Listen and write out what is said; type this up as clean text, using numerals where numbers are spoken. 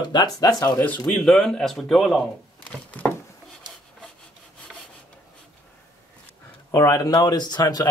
That's how it is. We learn as we go along. Alright, and now it is time to